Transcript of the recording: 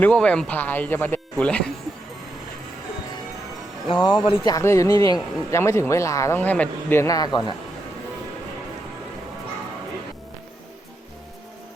นึกว่าแวมไพร์จะมาเด็กกูแล้ว อ๋อบริจาคเลยอยู่นี่เองยังไม่ถึงเวลาต้องให้มาเดือนหน้าก่อนอะ